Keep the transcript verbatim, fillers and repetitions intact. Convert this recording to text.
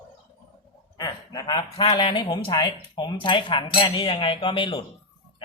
อ่ะนะครับ ค่าแรงที่ผมใช้ผมใช้ขันแค่นี้ยังไงก็ไม่หลุด